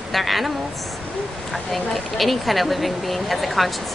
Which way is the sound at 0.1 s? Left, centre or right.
Centre.